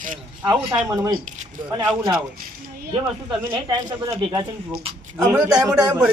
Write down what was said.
આવું થાય મનમાં એમ. પણ આવું ના હોય. જે વસ્તુ તમે નહીં ટાઈમસર બધા ભેગા થઈને અમે તો ટાઈમો ટાઈમ.